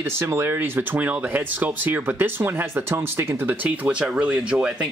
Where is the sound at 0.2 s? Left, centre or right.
Right.